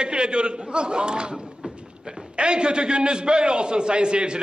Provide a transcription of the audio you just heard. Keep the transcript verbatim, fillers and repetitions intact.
Teşekkür ediyoruz. En kötü gününüz böyle olsun sayın seyirciler.